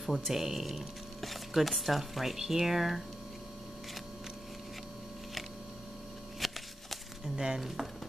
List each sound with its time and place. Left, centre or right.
0.0 s speech: centre
6.4 s a sound: centre
7.3 s speech: centre
7.6 s speech: centre